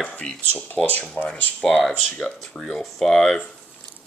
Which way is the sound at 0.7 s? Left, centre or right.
Left.